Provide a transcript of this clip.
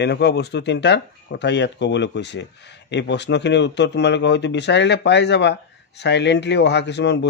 এনেকুৱা বস্তু তিনিটাৰ কথা ইয়াত ক'বলৈ কৈছে। এই প্ৰশ্নখিনিৰ উত্তৰ তোমালোকে হয়তো বিচাৰিলে পাই যাবা। চাইলেণ্টলি অহা কিছুমান।